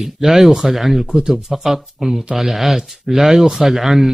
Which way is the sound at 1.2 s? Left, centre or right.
Right.